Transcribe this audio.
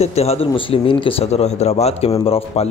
इत्तेहादुल मुस्लिमीन के सदर और हैदराबाद के मेंबर ऑफ।